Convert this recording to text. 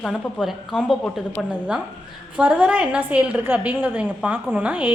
அனுப்ப போகிறேன். காம்போ போட்டு இது பண்ணது தான். ஃபர்தராக என்ன சேல் இருக்குது அப்படிங்கிறத நீங்கள் பார்க்கணுன்னா.